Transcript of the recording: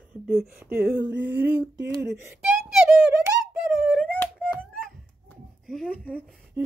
Do do do do do do.